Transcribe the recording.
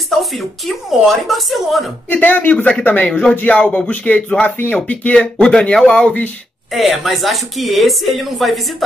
Visitar o filho, que mora em Barcelona. E tem amigos aqui também, o Jordi Alba, o Busquets, o Rafinha, o Piqué, o Daniel Alves. É, mas acho que esse ele não vai visitar.